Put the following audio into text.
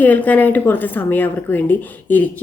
കേൾക്കാനായിട്ട് കുറച്ച് സമയം അവർക്ക് വേണ്ടി ഇരിക്കുക.